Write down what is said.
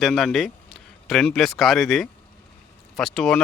ఏందండి, trend plus car ఇది. First owner.